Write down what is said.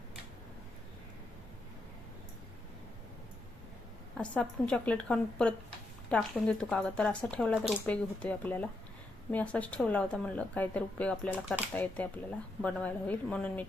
असं आपण चॉकलेट खाऊन परत टाकून देतो कागद, तर असं ठेवला तर उपयोगी होतो आपल्याला. मी असाच ठेवला होता, म्हणलं काहीतरी उपयोग आपल्याला करता येते, आपल्याला बनवायला होईल म्हणून मी.